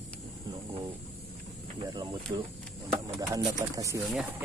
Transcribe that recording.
Nunggu biar lembut dulu. Mudah-mudahan dapat hasilnya.